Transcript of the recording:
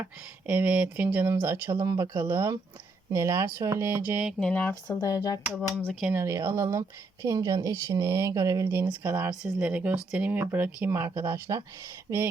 Evet, fincanımızı açalım bakalım. Neler söyleyecek, neler fısıldayacak, tabağımızı kenarıya alalım. Fincanın içini görebildiğiniz kadar sizlere göstereyim ve bırakayım arkadaşlar. Ve